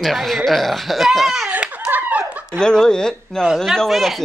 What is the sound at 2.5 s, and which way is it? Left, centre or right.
Speech, centre.